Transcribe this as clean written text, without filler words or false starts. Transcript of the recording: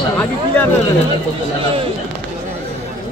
আগে ক্লিয়ার।